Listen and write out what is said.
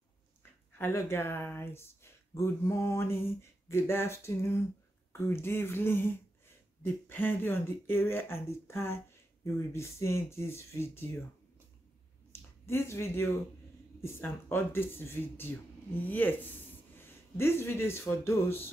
Hello guys, good morning, good afternoon, good evening, depending on the area and the time you will be seeing this video. This video is an audit video. Yes, this video is for those.